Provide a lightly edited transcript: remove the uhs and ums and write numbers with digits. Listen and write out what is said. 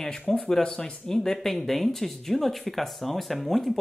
As configurações independentes de notificação, isso é muito importante.